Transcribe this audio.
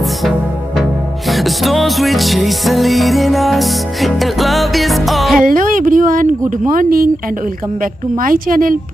The storms we chase are leading us, and love is all. Hello everyone, good morning and welcome back to my channel.